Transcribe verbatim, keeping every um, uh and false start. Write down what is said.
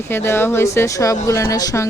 রেখে দেওয়া হয়েছে সবগুলোর সঙ্গে।